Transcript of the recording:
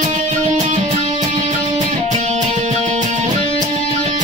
(no speech)